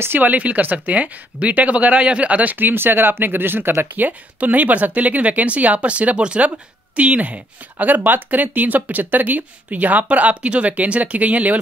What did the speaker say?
वाले फिल कर सकते हैं। बीटेक वगैरह या फिर अदर स्ट्रीम से अगर आपने ग्रेजुएशन कर रखी है तो नहीं भर सकते, लेकिन वैकेंसी यहाँ पर सिर्फ और सिर्फ 3 है। अगर बात करें 375 की, तो यहाँ पर आपकी जो वैकेंसी रखी गई है लेवल।